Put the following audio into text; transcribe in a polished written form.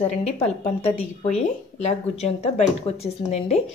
సరేండి, పల్ప్ అంతా దిగిపోయి ఇలా గుజ్జు అంతా బయటకు వచ్చేసిందండి.